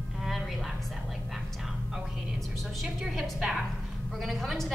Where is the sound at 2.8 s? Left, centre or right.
Centre.